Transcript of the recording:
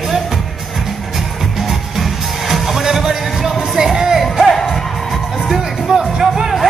I want everybody to jump and say hey! Hey! Let's do it, come on! Jump with us!